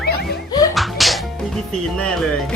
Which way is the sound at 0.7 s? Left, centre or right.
Centre.